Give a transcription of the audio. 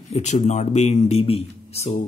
It should not be in dB. So